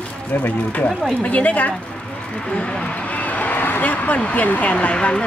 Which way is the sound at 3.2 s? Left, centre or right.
Left.